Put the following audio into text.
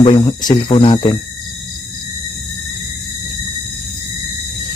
Ba yung cellphone natin?